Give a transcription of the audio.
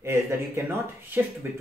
is that you cannot shift between.